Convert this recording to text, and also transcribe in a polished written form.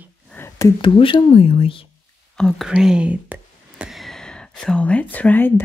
Ти дуже милий. Oh, great. So let's write.